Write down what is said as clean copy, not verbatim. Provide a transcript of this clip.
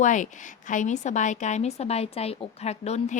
ใครไม่สบายกายไม่สบายใจอกหักโดนเท